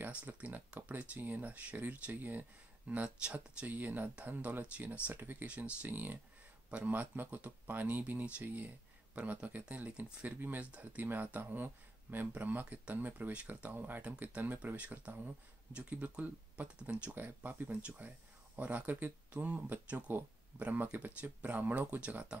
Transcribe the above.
प्यास लगती, ना कपड़े चाहिए, ना शरीर चाहिए, ना छत चाहिए, ना धन दौलत चाहिए, ना सर्टिफिकेशन चाहिए। परमात्मा को तो पानी भी नहीं चाहिए। परमात्मा कहते हैं लेकिन फिर भी मैं इस धरती में आता हूँ, मैं ब्रह्मा के तन में प्रवेश करता हूँ, एटम के तन में प्रवेश करता हूँ, जो कि बिल्कुल पतित बन चुका है, पापी बन चुका है, और आकर के तुम बच्चों को, ब्रह्मा के बच्चे ब्राह्मणों को जगाता।